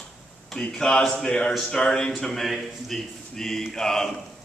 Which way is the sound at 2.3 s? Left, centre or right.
Centre.